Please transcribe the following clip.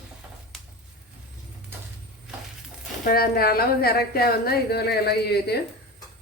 അപ്പോഴതിന്റെ അളവ് കറക്റ്റാവുന്ന ഇതുപോലെ ഇളകി വരും.